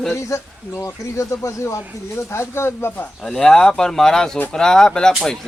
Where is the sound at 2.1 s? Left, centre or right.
Left.